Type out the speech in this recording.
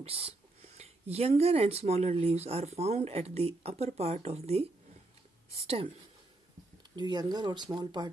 Younger and smaller leaves are found at the upper part of the stem. जो younger और small part.